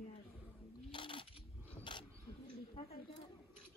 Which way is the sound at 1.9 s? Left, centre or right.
Centre.